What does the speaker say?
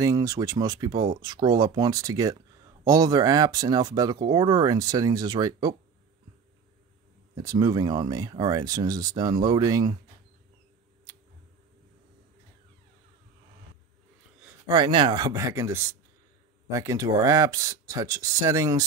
Settings, which most people scroll up once to get all of their apps in alphabetical order, and settings is right. Oh, it's moving on me. All right, as soon as it's done loading. All right, now back into our apps, touch settings.